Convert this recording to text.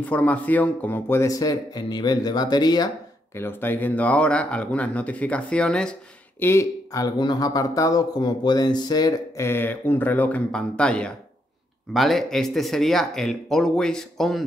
Información como puede ser el nivel de batería, que lo estáis viendo ahora, algunas notificaciones y algunos apartados como pueden ser un reloj en pantalla, ¿vale? Este sería el Always On.